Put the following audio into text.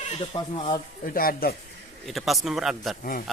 এটা 5 নম্বর, 8, এটা 8 দাঁত। এটা 5 নম্বর 8 দাঁত। হ্যাঁ।